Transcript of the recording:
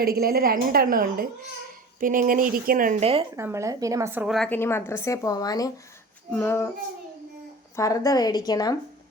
മേടിക്കില്ല, അതിൽ രണ്ടെണ്ണം ഉണ്ട്. പിന്നെ ഇങ്ങനെ ഇരിക്കുന്നുണ്ട് നമ്മൾ. പിന്നെ മസ്റൂറാക്ക് ഇനി മദ്രസയിൽ പോവാൻ ഫർദ മേടിക്കണം.